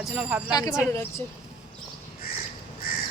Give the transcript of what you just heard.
জন্য ভাবলাম কাকে ভালো লাগছে?